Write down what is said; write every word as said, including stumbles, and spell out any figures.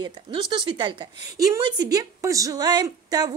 Ну что ж, Виталька, и мы тебе пожелаем того.